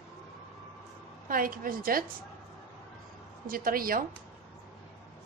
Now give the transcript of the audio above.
هاي كيفاش جات، تجي طرية.